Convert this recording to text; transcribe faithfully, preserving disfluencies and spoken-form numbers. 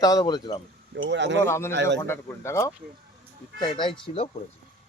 কথা বলেছিলাম, কোনো রাঁধুনির সঙ্গে কন্ট্যাক্ট করিনি। দেখো, ইচ্ছা এটাই ছিল, করেছি।